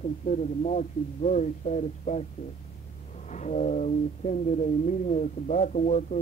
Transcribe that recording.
Consider the marches very satisfactory. We attended a meeting of the tobacco workers.